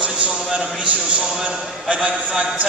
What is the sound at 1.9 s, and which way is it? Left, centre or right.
Speech, right.